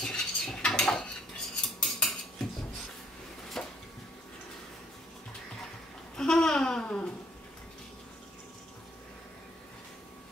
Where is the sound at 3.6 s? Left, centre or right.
Centre.